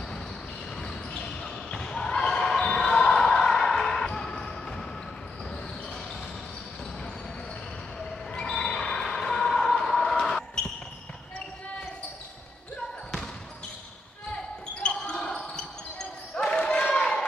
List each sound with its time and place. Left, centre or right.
0.7 s basketball bounce: centre
8.0 s basketball bounce: centre
14.8 s basketball bounce: centre